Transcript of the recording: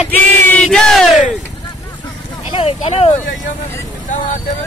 की जय। चलो चलो।